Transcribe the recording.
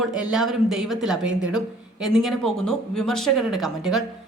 എല്ലാവരും ദൈവത്തിൽ അഭയം തേടും എന്നിങ്ങനെ പോകുന്നു വിമർശകരുടെ കമന്റുകൾ.